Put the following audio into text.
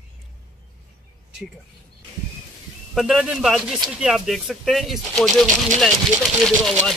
ठीक है, 15 दिन बाद की स्थिति आप देख सकते हैं। इस पौधे को हम हिलाएंगे तो ये देखो आवाज़।